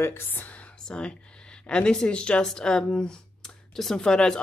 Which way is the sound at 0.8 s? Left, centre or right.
Centre.